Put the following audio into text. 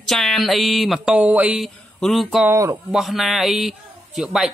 ចានអីម៉ូតូអីឬក៏របស់ណាអីជាបែក។